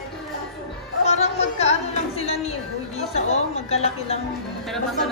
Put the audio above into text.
Parang magkaano lang sila ni Lisa, oh. Magkalaki lang. Pero mas